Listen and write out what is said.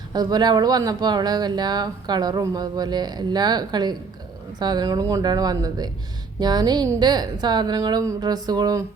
അതുപോലെ അവൾ വന്നപ്പോൾ അവളെ എല്ലാ കളറും അതുപോലെ എല്ലാ കളി സാധനങ്ങളും കൊണ്ടാണ് വന്നത്. ഞാൻ എന്റെ സാധനങ്ങളും ഡ്രസ്സുകളും.